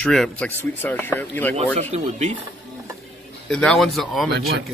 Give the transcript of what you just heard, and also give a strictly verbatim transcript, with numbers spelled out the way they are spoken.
Shrimp. It's like sweet and sour shrimp. You, like You want orange? Something with beef? And that one's the almond Like what? Chicken.